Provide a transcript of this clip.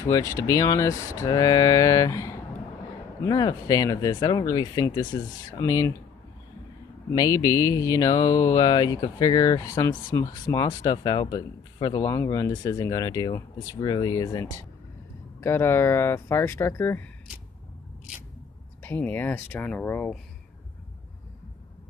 Which, to be honest, I'm not a fan of this. I don't really think this is, I mean, maybe, you know, you could figure some small stuff out, but for the long run, this isn't gonna do. This really isn't. Got our Firestriker. It's a pain in the ass trying to roll.